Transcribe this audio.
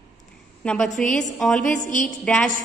Number 3 is always eat dash.